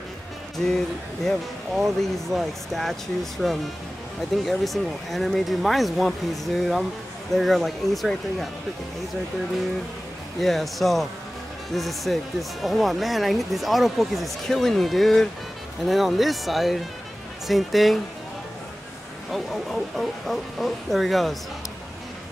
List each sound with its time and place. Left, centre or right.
0.7 s speech: centre
10.4 s speech: centre
19.3 s speech: centre